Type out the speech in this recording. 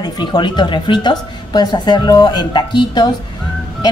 De frijolitos refritos, puedes hacerlo en taquitos.